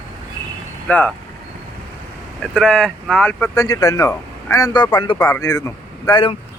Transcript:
ഇതാ എത്ര 45 ടണ്ണോ അങ്ങനെന്തോ പണ്ട് പറഞ്ഞിരുന്നു. എന്തായാലും.